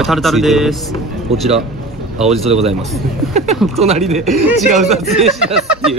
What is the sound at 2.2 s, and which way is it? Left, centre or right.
Speech, centre.